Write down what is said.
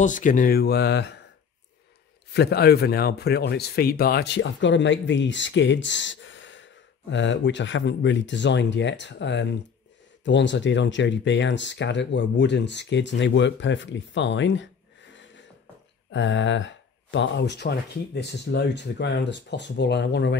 Was going to flip it over now and put it on its feet, but actually I've got to make the skids, which I haven't really designed yet. The ones I did on Jodie B and Scaddock were wooden skids and they work perfectly fine. But I was trying to keep this as low to the ground as possible, and I want to